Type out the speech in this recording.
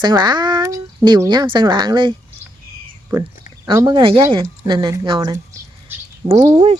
สังหลาง นิ้วยาวสังหลางเลย พุ้น เอาเบิ่งกันนะยายนั่น นั่น นั่น เงานั่น บุ้ย